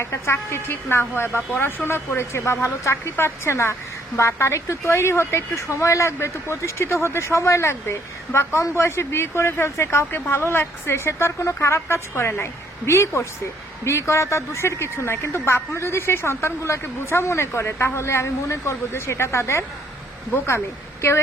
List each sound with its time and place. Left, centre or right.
0.0 s a woman's voice: left